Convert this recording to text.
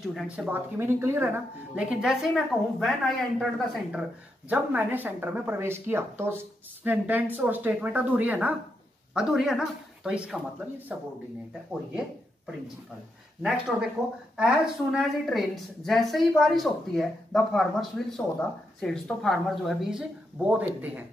Student से बात की मीनिंग क्लियर है ना। लेकिन जैसे ही मैं कहूं when I entered the centre, जब मैंने सेंटर में प्रवेश किया, तो सेंटेंस और स्टेटमेंट अधूरी है ना, अधूरी है ना, तो इसका मतलब ये सबऑर्डिनेट है और ये प्रिंसिपल है। नेक्स्ट और देखो, as soon as it rains, जैसे ही बारिश होती है, the farmers will sow the seeds, तो फार्मर जो है बीज बो देते हैं।